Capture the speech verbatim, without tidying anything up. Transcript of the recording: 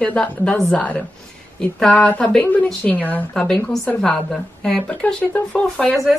Da, da Zara. E tá, tá bem bonitinha, tá bem conservada. É, porque eu achei tão fofa. E às vezes